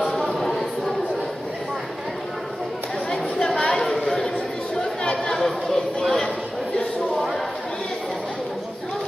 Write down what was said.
Давайте, давайте, кто-нибудь еще знает.